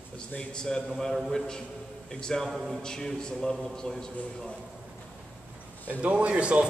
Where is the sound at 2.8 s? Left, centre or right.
Centre.